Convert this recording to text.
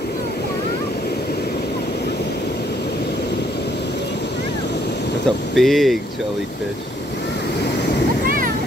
That's a big jellyfish.